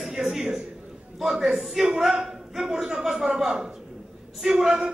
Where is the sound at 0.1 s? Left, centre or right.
Centre.